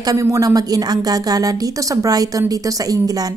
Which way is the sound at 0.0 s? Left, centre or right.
Right.